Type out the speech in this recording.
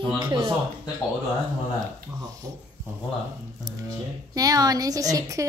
Nè nè xí xí khứ.